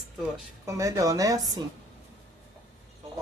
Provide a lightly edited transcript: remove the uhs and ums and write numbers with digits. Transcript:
Acho que ficou melhor, né? Assim.